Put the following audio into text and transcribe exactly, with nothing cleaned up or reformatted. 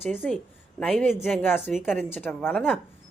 చేసి నైవేద్యంగా స్వీకరించటం వలన.